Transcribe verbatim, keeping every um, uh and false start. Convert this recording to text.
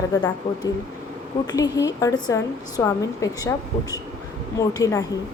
दाखवतील. कुठलीही अडचण स्वामींपेक्षा मोठी नाही.